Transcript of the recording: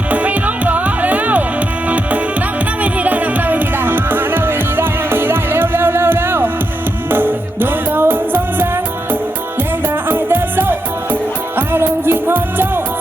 ไม่ลุกเหรอเร็ว หน้าเวทีได้นะหน้าเวทีได้ หน้าเวทีได้หน้าเวทีได้เร็วเร็วเร็วเร็ว ดวงตะวันส่องแสง ยังแต่อายแต่เศร้า อายเริ่มคิดฮอดเจ้า